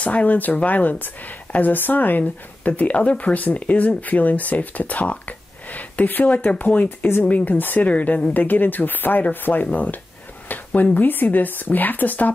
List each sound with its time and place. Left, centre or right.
0.0 s speech: left
7.9 s speech: left